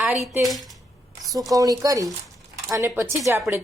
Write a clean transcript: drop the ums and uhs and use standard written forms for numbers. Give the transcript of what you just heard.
આ રીતે સુકવણી કરી અને પછી જ આપણે.